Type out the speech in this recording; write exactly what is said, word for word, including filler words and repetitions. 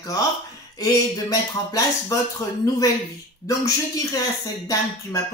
D'accord? Et de mettre en place votre nouvelle vie. Donc je dirais à cette dame qui m'a